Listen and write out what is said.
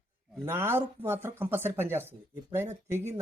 నారు మాత్రం కంపల్సరీ పనిచేస్తుంది. ఎప్పుడైనా తెగి.